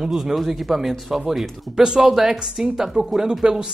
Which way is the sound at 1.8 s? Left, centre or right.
Centre.